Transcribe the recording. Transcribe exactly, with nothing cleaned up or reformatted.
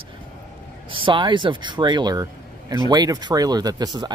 Size of trailer and sure. weight of trailer that this is.